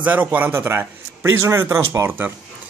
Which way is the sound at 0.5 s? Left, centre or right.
Right.